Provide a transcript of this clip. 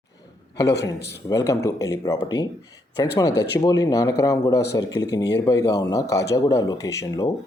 Hello friends, welcome to Eli Property. Friends, మన Gachibowli Nanakramguda సర్కిల్కి near బైగా ఉన్న ఖాజాగూడ లొకేషన్లో.